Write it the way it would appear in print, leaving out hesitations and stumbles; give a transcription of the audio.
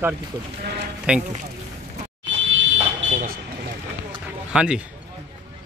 सरकार की कोई। Thank you. हाँ जी।